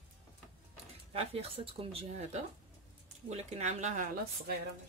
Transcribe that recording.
العافية خصها تكون مجهده، ولكن عاملاها على الصغيرة.